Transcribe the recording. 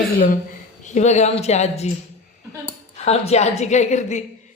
ही बघा आमची आजी. आमची आजी काय करते?